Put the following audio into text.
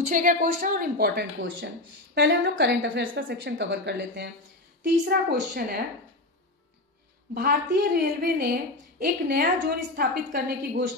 पूछे गए क्वेश्चन और इंपॉर्टेंट क्वेश्चन। पहले हम लोग करंट अफेयर्स का सेक्शन कवर कर लेते हैं। तीसरा क्वेश्चन है, भारतीय रेलवे ने एक नया जोन स्थापित करने की घोषणा।